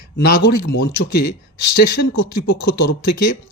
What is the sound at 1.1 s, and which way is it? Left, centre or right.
Speech, left.